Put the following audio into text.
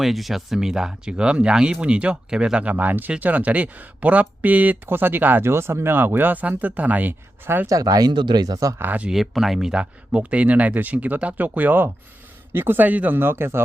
해주셨습니다. 지금 양이분이죠. 개별단가 17,000원짜리 보랏빛 코사지가 아주 선명하고요. 산뜻한 아이, 살짝 라인도 들어있어서 아주 예쁜 아이입니다. 목대 있는 아이들 신기도 딱 좋고요. 입구 사이즈 넉넉해서.